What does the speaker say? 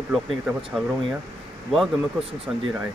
Block-ni gitaba chagrongenga. Ua gimikko singsandi ra·e.